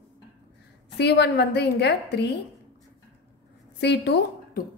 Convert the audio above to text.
C1 வந்து இங்கே 3, C2 2.